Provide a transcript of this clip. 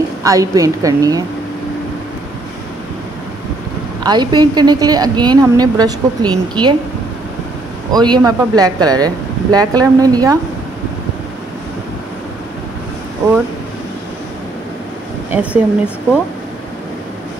आई paint करनी है। आई paint करने के लिए अगेन हमने ब्रश को क्लीन किया और ये हमारे पास ब्लैक कलर है। ब्लैक कलर हमने लिया और ऐसे हमने इसको।